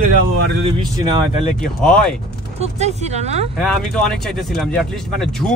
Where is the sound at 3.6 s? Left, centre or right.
Centre.